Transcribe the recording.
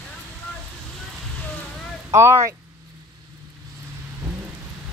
All right.